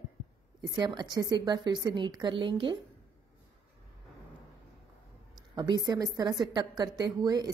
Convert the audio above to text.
इसे हम अच्छे से एक बार फिर से नीट कर लेंगे। अभी इसे हम इस तरह से टक करते हुए।